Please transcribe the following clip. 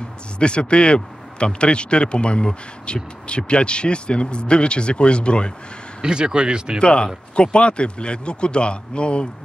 З 10, там 3-4, по-моєму, чи 5-6, я не- дивлячись, з якої зброї. І з якої відстані? Так, копати, блядь, ну куди? Ну.